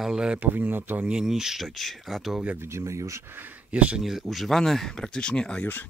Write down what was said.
Ale powinno to nie niszczeć, a to jak widzimy już jeszcze nie używane praktycznie, a już